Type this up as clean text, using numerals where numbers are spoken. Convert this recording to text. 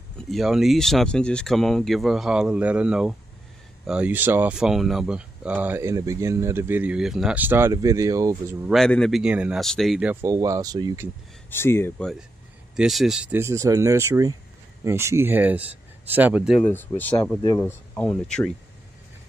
Y'all need something, just come on, give her a holler, let her know. You saw her phone number in the beginning of the video. If not, start the video over. It's right in the beginning. I stayed there for a while so you can see it. But this is her nursery, and she has sapodillas with sapodillas on the tree.